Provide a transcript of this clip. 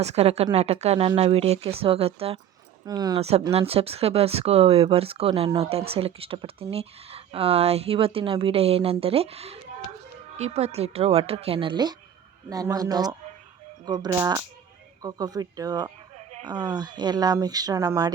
ನಮಸ್ಕಾರ ಕರ್ನಾಟಕ, ನನ್ನ ವಿಡಿಯೋಕ್ಕೆ ಸ್ವಾಗತ. ನನ್ನ ಸಬ್ಸ್ಕ್ರೈಬರ್ಸ್ಗೂ ವ್ಯೂವರ್ಸ್ಗೂ ನಾನು thanks ಹೇಳೋಕ್ಕೆ ಇಷ್ಟಪಡ್ತೀನಿ. ಇವತ್ತಿನ ವಿಡಿಯೋ ಏನೆಂದರೆ, 20 ಲೀಟ್ರು ವಾಟರ್ ಕ್ಯಾನಲ್ಲಿ ನಾನು ಗೊಬ್ಬರ, ಕೊಕೊಪಿಟ್ಟು ಎಲ್ಲ ಮಿಶ್ರಣ ಮಾಡಿ.